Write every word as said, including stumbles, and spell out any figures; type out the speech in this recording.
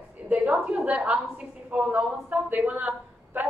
They don't use the ARM sixty-four normal stuff. They wanna pass.